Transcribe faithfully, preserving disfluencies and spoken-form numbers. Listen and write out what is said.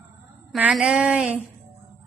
มานเอ้ย